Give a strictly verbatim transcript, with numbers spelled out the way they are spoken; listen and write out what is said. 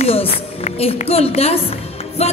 Escoltas.